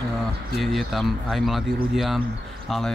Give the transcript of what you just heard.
Je tam aj mladí ľudia, ale